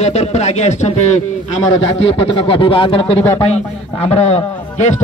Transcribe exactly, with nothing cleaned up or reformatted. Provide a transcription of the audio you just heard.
ତରଫରୁ ଆଗେଇ ଆସିଛନ୍ତି ଆମର ଜାତୀୟ ପତାକାକୁ ଅଭିବାଦନ କରିବା ପାଇଁ ଆମର ଗେଷ୍ଟ।